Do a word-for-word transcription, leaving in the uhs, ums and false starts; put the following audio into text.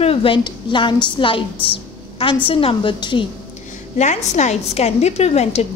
Prevent landslides? Answer number three. Landslides can be prevented.